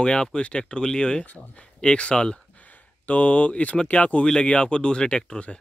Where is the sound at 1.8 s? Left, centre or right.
Left.